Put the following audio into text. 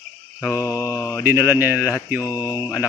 So dinala niya na lahat yung anak.